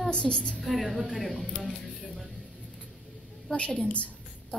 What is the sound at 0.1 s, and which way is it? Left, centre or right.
Speech, centre.